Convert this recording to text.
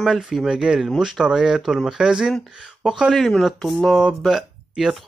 في مجال المشتريات والمخازن، وقليل من الطلاب.